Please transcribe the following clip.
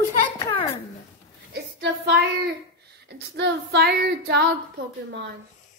Head turn. It's the fire dog Pokemon.